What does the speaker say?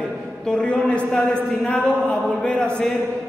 Torreón está destinado a volver a ser